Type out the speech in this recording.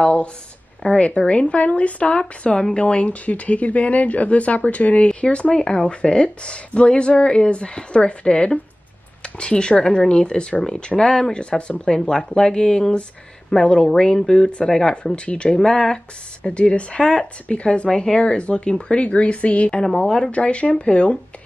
else. All right, the rain finally stopped, so I'm going to take advantage of this opportunity. Here's my outfit. Blazer is thrifted. T-shirt underneath is from H&M. I just have some plain black leggings, my little rain boots that I got from TJ Maxx, Adidas hat because my hair is looking pretty greasy and I'm all out of dry shampoo.